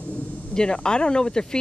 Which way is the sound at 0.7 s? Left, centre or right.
Left.